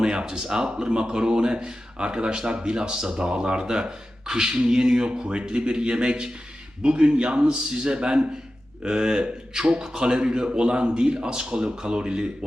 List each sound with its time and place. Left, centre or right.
0.0 s speech: centre